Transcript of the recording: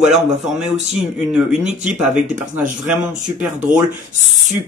Voilà, on va former aussi une équipe avec des personnages vraiment super drôles, super.